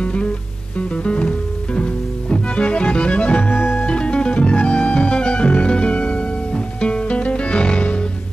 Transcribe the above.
(no speech)